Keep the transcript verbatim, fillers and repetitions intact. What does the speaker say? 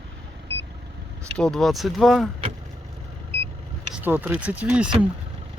сто двадцять два, сто тридцять вісім.